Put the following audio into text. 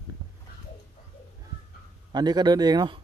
อันนี้ก็เดินเองเนาะ